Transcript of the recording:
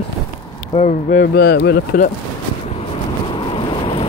Where I put it.